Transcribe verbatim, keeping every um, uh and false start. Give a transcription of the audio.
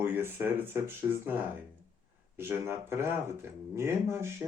Moje serce przyznaje, że naprawdę nie ma się.